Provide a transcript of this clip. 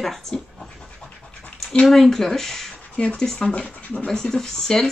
Parti. Et on a une cloche. Et à côté c'est un bol. Bon bah c'est officiel,